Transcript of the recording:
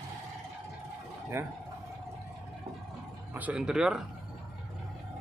Ya. Masuk interior.